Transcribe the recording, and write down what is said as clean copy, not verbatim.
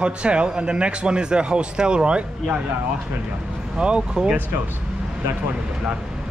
Hotel, and the next one is the hostel, right? Yeah, hostel, yeah. Oh, cool. Guest house. That one in the black.